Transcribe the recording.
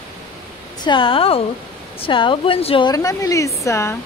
Ciao! Ciao, buongiorno, Melissa!